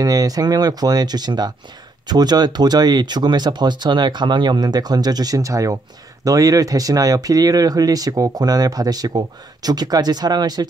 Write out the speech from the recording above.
생명을 구원해 주신다. 도저히 죽음에서 벗어날 가망이 없는데 건져주신 자요. 너희를 대신하여 피를 흘리시고 고난을 받으시고 죽기까지 사랑을